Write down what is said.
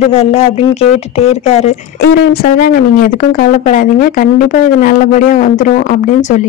வரல அப்படின்னு கேட்டுட்டே இருக்காரு. ஹீரோயின் சொல்றாங்க, நீங்க எதுக்கும் கவலைப்படாதீங்க, கண்டிப்பா இது நல்லபடியா வந்துடும் அப்படின்னு சொல்லி.